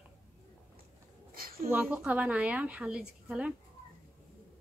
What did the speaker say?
Waan ku qabanayaa, maxaa la jiki kale.